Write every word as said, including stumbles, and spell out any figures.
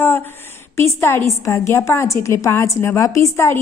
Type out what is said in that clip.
પિસ્તાળીસ ભાગ્યા પાંચ એટલે પાંચ નવા પિસ્તાળીસ.